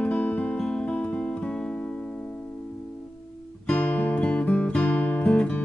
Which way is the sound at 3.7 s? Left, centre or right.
Left.